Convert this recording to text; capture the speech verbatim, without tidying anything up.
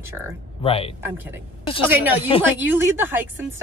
Sure. Right. I'm kidding. Okay, no, you like you lead the hikes and stuff.